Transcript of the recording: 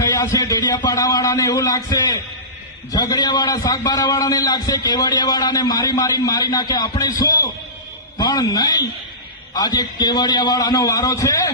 થયા છે. ડેડિયાપાડા વાળાને એવું લાગશે, ઝઘડિયાવાળા, સાગબારા વાળાને લાગશે કેવડિયા વાળાને મારી મારી મારી નાખે, આપણે શું? પણ નહીં, આજે કેવડિયા વાળાનો વારો છે.